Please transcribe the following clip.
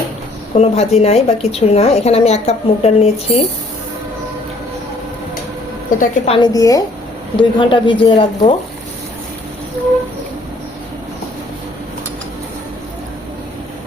কোনো ভাজি নাই বা কিছু না। এখানে আমি 1 কাপ মুগ ডাল নিয়েছি। এটাকে পানি দিয়ে 2 ঘন্টা ভিজিয়ে রাখবো।